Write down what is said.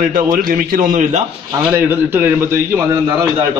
ഇട്ട് ഒരു കെമിക്കലൊന്നുമില്ല. അങ്ങനെ ഇട്ട് കഴിയുമ്പോഴത്തേക്കും അതിന് നിറം ഇതായിട്ട്.